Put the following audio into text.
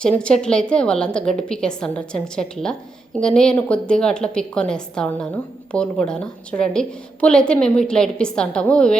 శనగ చెట్లు అయితే వాళ్ళంతా గడ్డి పీకేస్తుంటారు శనగ చెట్ల. ఇంకా నేను కొద్దిగా అట్లా పిక్కొని వేస్తూ ఉన్నాను పూలు కూడా. చూడండి, పూలు అయితే మేము ఇట్లా ఇడిపిస్తూ ఉంటాము.